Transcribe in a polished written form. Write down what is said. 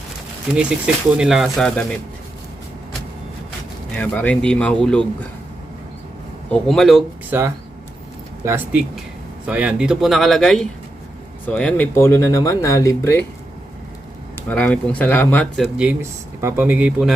Sinisiksik po nila sa damit. Ayan, para hindi mahulog o kumalog sa plastic. So ayan, dito po nakalagay. So ayan, may polo na naman na libre. Marami pong salamat, Sir James. Ipapamigay po.